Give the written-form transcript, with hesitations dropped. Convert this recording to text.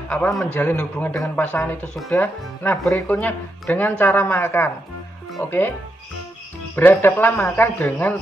Apa, menjalin hubungan dengan pasangan itu sudah. Nah, berikutnya dengan cara makan. Oke. Beradablah makan dengan